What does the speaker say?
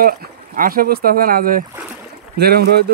আসে বুঝতেছে না যে যেরকম রোদ।